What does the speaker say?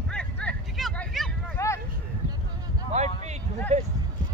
Right feet, Chris.